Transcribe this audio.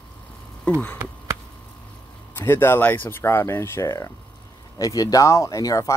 Ooh. Hit that like, subscribe, and share. If you don't, and you're a